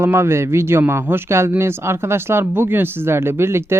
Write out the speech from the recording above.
Kanalıma ve videoma hoş geldiniz. Arkadaşlar, bugün sizlerle birlikte